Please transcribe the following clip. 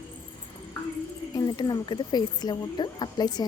എന്നിട്ട് നമുക്കിത് ഫേസിലോട്ട് അപ്ലൈ ചെയ്യാൻ.